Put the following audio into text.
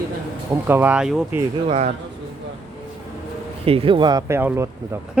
ผมก็ว่าอยู่พี่คือว่าไปเอารถดอก